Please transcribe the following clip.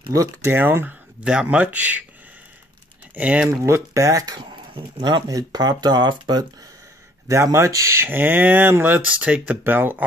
Look down that much and look back. Well, it popped off, but that much. And let's take the belt